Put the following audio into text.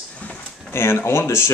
And I wanted to show